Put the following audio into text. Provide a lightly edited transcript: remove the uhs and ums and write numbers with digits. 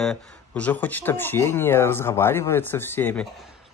Уже хочет общения, разговаривает со всеми.